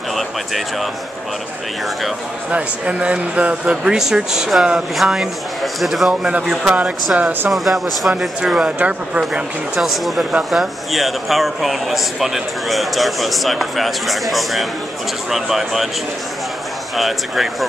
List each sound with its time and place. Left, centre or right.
2.5 s a man's voice: centre
7.2 s speech: centre
7.5 s a man's voice: centre
9.2 s a man's voice: centre
16.9 s a man's voice: centre